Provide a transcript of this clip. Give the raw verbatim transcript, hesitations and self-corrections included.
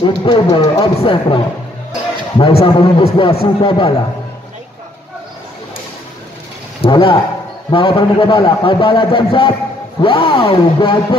In favor of Centro. May isang paminggus si Kabala. Wala. Mga ni Kabala. Kabala jumps up. Wow! God.